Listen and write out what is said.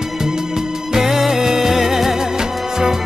Yeah. So.